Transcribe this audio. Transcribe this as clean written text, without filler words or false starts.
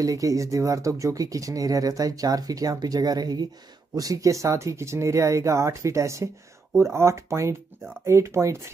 लेके इस दीवार तक जो कि किचन एरिया रहता है, 4 फीट यहाँ पे जगह रहेगी। उसी के साथ ही किचन एरिया आएगा 8 फीट ऐसे और 8.3।